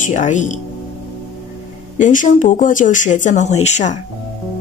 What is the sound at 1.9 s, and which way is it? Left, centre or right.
A woman's voice, left.